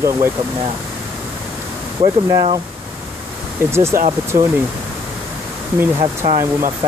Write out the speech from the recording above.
Don't wake up now. Wake up now. It's just an opportunity for me to have time with my family.